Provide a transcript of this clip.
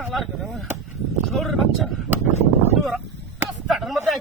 শহরের বাচ্চা, রাস্তাটার মধ্যে।